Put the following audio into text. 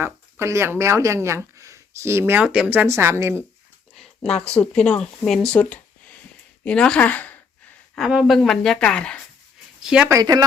เพิ่นเลี้ยงแมวเลี้ยงหยัง ขี้แมวเต็มชั้นสามนี่ หนักสุดพี่น้องเหม็นสุด นี่เนาะค่ะ เอามาเบิ่งบรรยากาศ เคลียร์ไปเทละ